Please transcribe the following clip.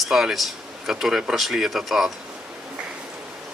Остались, которые прошли этот ад.